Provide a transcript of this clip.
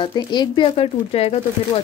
जाते हैं। एक भी अगर टूट जाएगा तो फिर वो।